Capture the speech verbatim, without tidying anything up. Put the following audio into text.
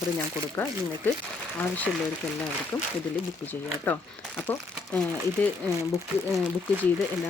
ഞാൻ കൊടുക്കുക. നിങ്ങൾക്ക് ആവശ്യമുള്ളവർക്ക് എല്ലാവർക്കും ഇതിൽ ബുക്ക് ചെയ്യാം കേട്ടോ. അപ്പോൾ ഇത് ബുക്ക് ബുക്ക് ചെയ്ത് എല്ലാ.